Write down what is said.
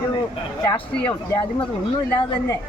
ഒരു രാഷ്ട്രീയവും ജാതിമതവും ഒന്നുമില്ലാതെ തന്നെ.